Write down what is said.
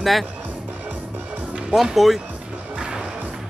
Ne. Pompuj.